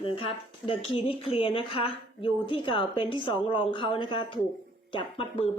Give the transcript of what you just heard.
นะครับ The Key นี่เคลียร์นะคะ อยู่ที่เก่าเป็นที่สองรองเขานะคะ ถูกจับมัดมือ